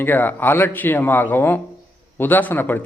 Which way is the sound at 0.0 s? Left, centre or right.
Left.